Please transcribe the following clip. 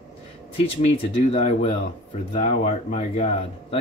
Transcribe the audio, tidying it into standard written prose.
Teach me to do thy will, for thou art my God. Thy